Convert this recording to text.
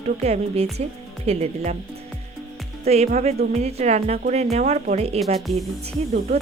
দুটোকে আমি বেছে ফেলে দিলাম। তো এভাবে 2 মিনিট রান্না করে নেওয়ার পরে এবার দিয়ে দিচ্ছি দুটো।